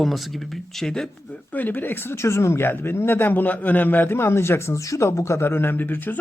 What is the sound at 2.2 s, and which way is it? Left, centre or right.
Speech, left.